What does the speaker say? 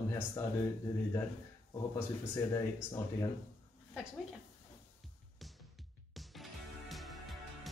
Hästar du rider och hoppas vi får se dig snart igen. Tack så mycket.